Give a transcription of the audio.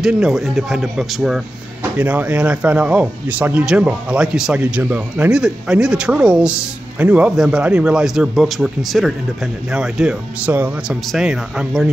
Didn't know what independent books were, you know, and I found out, oh, Usagi Yojimbo. I like Usagi Yojimbo. And I knew the Turtles, I knew of them, but I didn't realize their books were considered independent. Now I do. So that's what I'm saying. I'm learning.